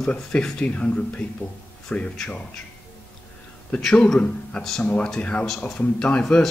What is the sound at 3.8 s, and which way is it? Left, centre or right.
Speech, centre.